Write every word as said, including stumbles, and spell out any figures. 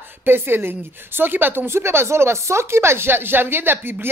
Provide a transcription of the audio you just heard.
Pesa Elengi. Soki bato mosusu mpe bazoloba soki ba Janvier nde apublier.